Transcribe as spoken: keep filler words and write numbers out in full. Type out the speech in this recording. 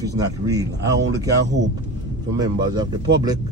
It's not real. I only can hope for members of the public.